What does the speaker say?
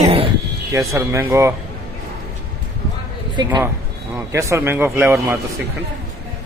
કેસર mango, કેસર mango ફ્લેવરમાં હતો શ્રીખંડ.